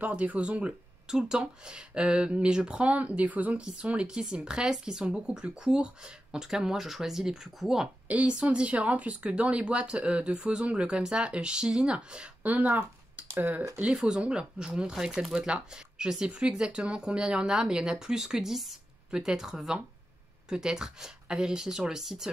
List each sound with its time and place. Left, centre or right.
0.0 s speech: right; by 7.9 s centre
8.1 s speech: centre
12.4 s speech: right
13.8 s speech: centre